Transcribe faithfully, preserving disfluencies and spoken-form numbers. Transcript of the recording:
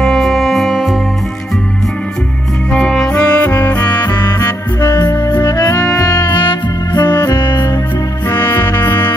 (no speech)